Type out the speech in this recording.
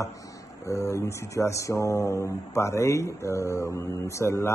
Une situation pareille, celle-là.